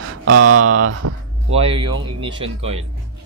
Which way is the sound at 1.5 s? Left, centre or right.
Centre.